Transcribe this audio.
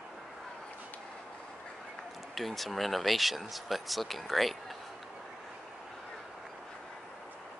Doing some renovations, but it's looking great.